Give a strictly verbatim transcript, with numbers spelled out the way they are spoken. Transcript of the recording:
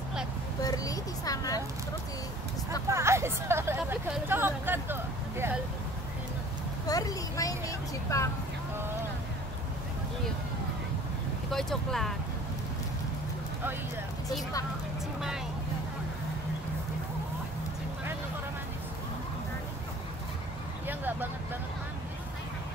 Barley disangan terus di Apa? Tapi gak lebih Coklat kok. Ya. Barley main ini Jepang. Oh. Iya. Dikoi coklat. Oh iya. Cimang, cimai. Enak orang manis. Ya nggak banget banget manis.